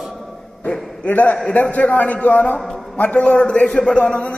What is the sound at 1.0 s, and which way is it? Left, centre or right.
A man's voice, left.